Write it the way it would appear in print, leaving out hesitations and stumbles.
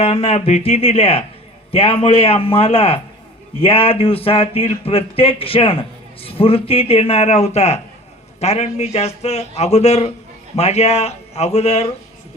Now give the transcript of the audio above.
भेटी दिल्या, त्यामुळे आम्हाला या दिवसातील प्रत्येक क्षण स्फूर्ती देणारा होता. कारण मी जास्त अगोदर, माझ्या अगोदर.